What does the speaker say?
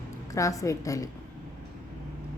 Cross పెట్టాలి.